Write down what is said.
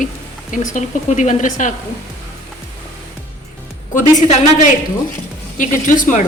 ಇನ್ನು ಸ್ವಲ್ಪ ಕುದಿ ಬಂದರೆ ಸಾಕು. ಕುದಿಸಿ ತಣ್ಣಗಾಯಿತು. ಈಗ ಜ್ಯೂಸ್ ಮಾಡು.